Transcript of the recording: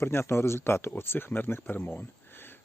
Прийнятного результату оцих мирних перемовин.